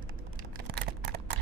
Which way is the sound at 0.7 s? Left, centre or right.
Right.